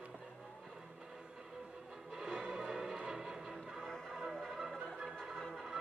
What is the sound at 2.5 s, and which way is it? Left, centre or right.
Music, centre.